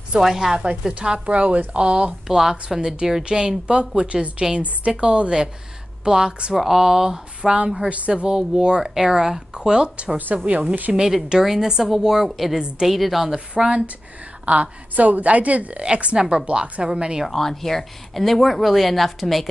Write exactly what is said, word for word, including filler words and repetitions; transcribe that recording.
So I have like the top row is all blocks from the Dear Jane book, which is Jane Stickle. The blocks were all from her Civil War era quilt, or civil, you know, she made it during the Civil War. It is dated on the front. Uh, so I did X number of blocks, however many are on here, and they weren't really enough to make